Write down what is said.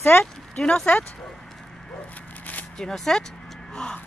Sit. Do you know sit? Do you know sit?